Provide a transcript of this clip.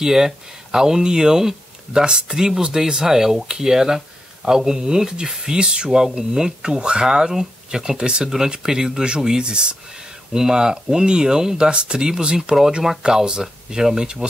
Que é a união das tribos de Israel, o que era algo muito difícil, algo muito raro de acontecer durante o período dos juízes. Uma união das tribos em prol de uma causa. Geralmente.